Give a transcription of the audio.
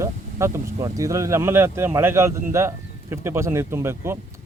ನಾವು ತುಂಬಿಸ್ಕೊಡ್ತೀವಿ. ಇದರಲ್ಲಿ ನಮ್ಮಲ್ಲಿ ಮತ್ತೆ ಮಳೆಗಾಲದಿಂದ 50% ನೀರು ತುಂಬಬೇಕು.